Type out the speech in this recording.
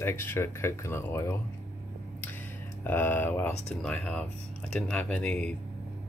Extra coconut oil. What else didn't I have? I didn't have any.